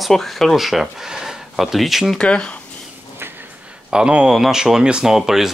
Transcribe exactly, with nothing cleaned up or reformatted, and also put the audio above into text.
Масло хорошее, отличненькое. Оно нашего местного производства.